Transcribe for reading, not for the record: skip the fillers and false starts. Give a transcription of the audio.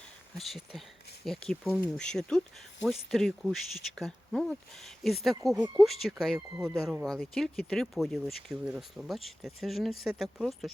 Бачите, які повнющі. Тут ось три кущичка. Ну, от, із такого кущика, якого дарували, тільки три поділочки виросло. Бачите, це ж не все так просто.